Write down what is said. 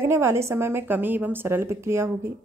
लगने वाले समय में कमी एवं सरल प्रक्रिया होगी।